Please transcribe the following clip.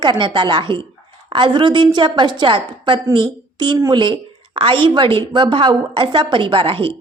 करण्यात आला आहे. अझरुद्दीनच्या पश्चात पत्नी, तीन मुले, आई, वडील व भाऊ असा परिवार आहे.